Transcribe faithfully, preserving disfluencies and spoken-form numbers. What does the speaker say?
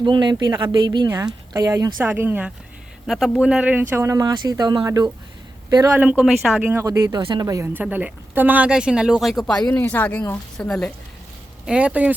Bung na yung pinaka-baby niya, kaya yung saging niya, natabunan rin siya ng mga sitaw, mga do. Pero alam ko may saging ako dito. Saan na ba yun? Sandali. Ito mga guys, sinalukay ko pa. Yun yung saging oh. Sandali. Ito yung